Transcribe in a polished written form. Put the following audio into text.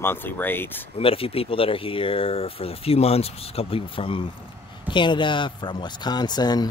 Monthly rates. We met a few people that are here for a few months, a couple people from Canada, from Wisconsin.